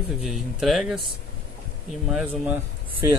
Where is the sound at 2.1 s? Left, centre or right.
Centre.